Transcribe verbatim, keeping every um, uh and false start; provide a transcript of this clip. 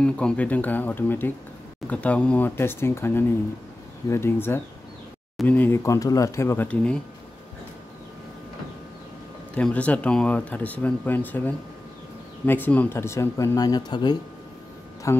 Complete wngkha automatic. Tabuk mo testing khainani ready wngjak. Bini controller thepakha tini. Temperature tongo thirty seven point seven, maximum thirty seven point nine o thangwi.